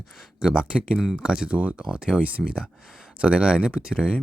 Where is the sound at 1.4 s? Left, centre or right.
Right.